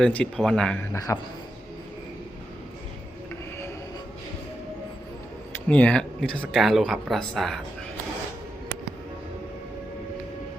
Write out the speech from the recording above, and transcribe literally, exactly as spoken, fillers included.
ริญจิตภาวนานะครับ นี่นะฮะนิทรรศการโลหะปราสาท